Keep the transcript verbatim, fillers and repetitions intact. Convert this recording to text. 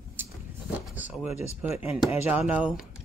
So we'll just put, and as y'all know,